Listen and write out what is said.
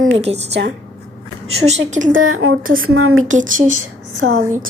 Geçeceğim. Şu şekilde ortasından bir geçiş sağlayacağım.